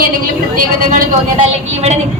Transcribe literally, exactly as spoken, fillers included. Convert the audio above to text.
എന്തെങ്കിലും പ്രത്യേകതകൾ തോന്നിയത്, അല്ലെങ്കിൽ ഇവിടെ?